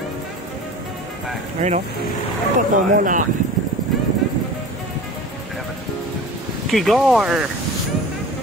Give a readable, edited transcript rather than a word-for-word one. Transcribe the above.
Ayun o. Coco Mona. Kigar.